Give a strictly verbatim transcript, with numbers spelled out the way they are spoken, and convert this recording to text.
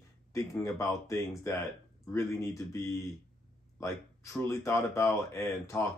Thinking about things that really need to be like truly thought about and talked.